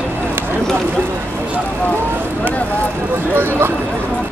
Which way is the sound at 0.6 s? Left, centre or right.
Centre.